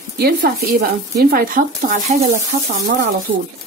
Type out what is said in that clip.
ينفع في إيه بقى؟ ينفع يتحط على الحاجة اللي هتتحط على النار على طول.